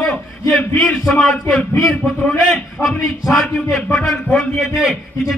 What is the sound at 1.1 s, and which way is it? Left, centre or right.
A man's voice, centre.